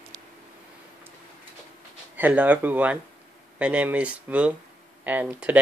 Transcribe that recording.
Hello everyone, my name is Vuong, and today